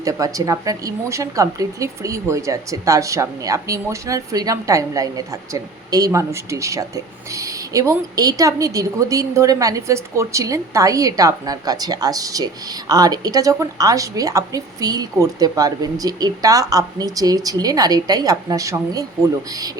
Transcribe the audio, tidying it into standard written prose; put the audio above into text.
পারছেন। আপনার emotion completely free হয়ে যাচ্ছে তার সামনে। আপনি emotional freedom time লাইনে থাকছেন এই মানুষটির সাথে, এবং এইটা আপনি দীর্ঘদিন ধরে ম্যানিফেস্ট করছিলেন, তাই এটা আপনার কাছে আসছে। আর এটা যখন আসবে আপনি ফিল করতে পারবেন যে এটা আপনি চেয়েছিলেন আর এটাই আপনার সঙ্গে হলো।